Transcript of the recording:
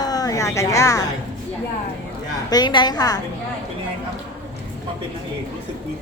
อย่ากับย่า เป็นยังไงค่ะ เป็นไงครับมาเป็นนางเอกรู้สึกมี